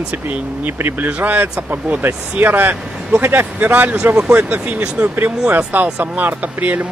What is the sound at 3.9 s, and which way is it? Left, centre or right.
Speech, centre.